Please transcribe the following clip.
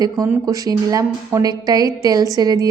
দেখুন কষিয়ে নিলাম, অনেকটাই তেল ছেড়ে দিয়ে।